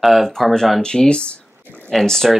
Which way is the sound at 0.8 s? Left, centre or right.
Centre.